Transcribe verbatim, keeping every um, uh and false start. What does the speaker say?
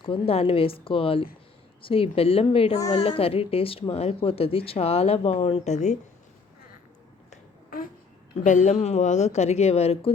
దాన్ని వేసుకోవాలి. సో ఈ బెల్లం వేయడం వల్ల కర్రీ టేస్ట్ మారిపోతుంది, చాలా బాగుంటుంది. బెల్లం బాగా కరిగే వరకు.